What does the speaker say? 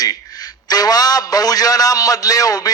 तेव्हा बहुजनांमधले ओबीसी.